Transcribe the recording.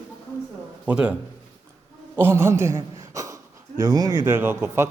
어디? 어, 맞네. 영웅이 돼갖고.